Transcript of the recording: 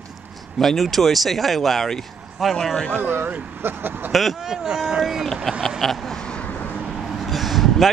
My new toy, say hi, Larry. Hi, Larry. Hi, Larry. Hi, Larry.